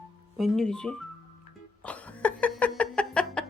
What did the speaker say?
웬일이지?